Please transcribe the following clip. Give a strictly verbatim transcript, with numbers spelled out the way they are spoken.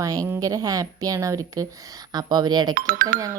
ഭയങ്കര ഹാപ്പിയാണ് അവർക്ക്. അപ്പോൾ അവർ ഇടയ്ക്കൊക്കെ ഞങ്ങൾ.